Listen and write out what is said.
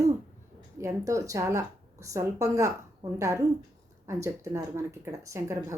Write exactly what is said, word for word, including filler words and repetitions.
ఎంతో చాలా స్వల్పంగా ఉంటారు అని చెప్తున్నారు మనకి ఇక్కడ శంకర భగ.